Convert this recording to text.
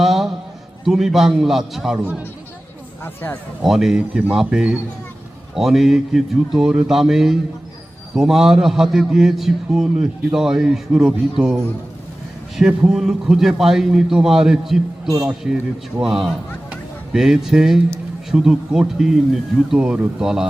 তুমি বাংলা ছাড়ো। অনেক মাপের অনেক জুতোর দামে তোমার হাতে দিয়েছি ফুল হৃদয় সুরভিত, সে ফুল খুঁজে পাইনি তোমার চিত্তরসের ছোঁয়া, পেয়েছে শুধু কঠিন জুতোর তলা।